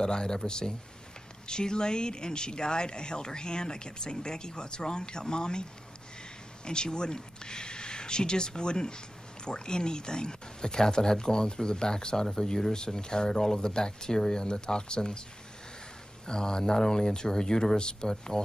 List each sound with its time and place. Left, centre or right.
0.0 s speech: left
16.3 s speech: left